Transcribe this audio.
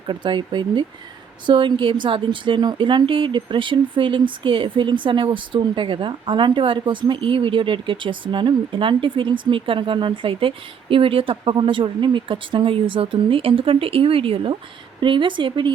ఇక్కడితో అయిపోయింది. సో ఇంకేం సాధించలేను, ఇలాంటి డిప్రెషన్ ఫీలింగ్స్ అనేవి వస్తూ ఉంటాయి కదా, అలాంటి వారి కోసమే ఈ వీడియో డెడికేట్ చేస్తున్నాను. ఇలాంటి ఫీలింగ్స్ మీకు కనుక ఉన్నట్లయితే ఈ వీడియో తప్పకుండా చూడండి, మీకు ఖచ్చితంగా యూజ్ అవుతుంది. ఎందుకంటే ఈ వీడియోలో ప్రీవియస్ ఏపీ.